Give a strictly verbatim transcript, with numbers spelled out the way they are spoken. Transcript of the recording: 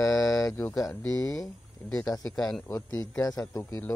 Juga di dikasih K N O tiga satu kilo.